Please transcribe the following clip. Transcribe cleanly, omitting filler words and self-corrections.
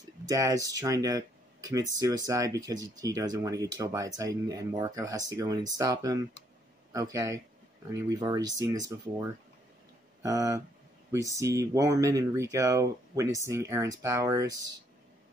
Daz trying to commit suicide because he doesn't want to get killed by a Titan, and Marco has to go in and stop him. Okay. I mean, we've already seen this before. We see Warman and Rico witnessing Eren's powers.